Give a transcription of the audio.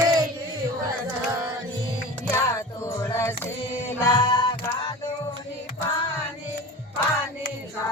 वजनी या तुळशीला घालून पाणी पाणी.